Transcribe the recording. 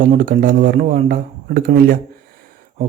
ഒന്നും എടുക്കണ്ടെന്ന് പറഞ്ഞു. വേണ്ട, എടുക്കണില്ല.